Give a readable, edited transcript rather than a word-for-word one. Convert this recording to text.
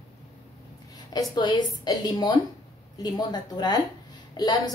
Esto es limón, limón natural. Là, nous